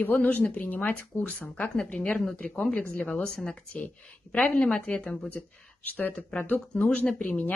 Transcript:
Его нужно принимать курсом, как, например, нутрикомплекс для волос и ногтей. И правильным ответом будет, что этот продукт нужно применять.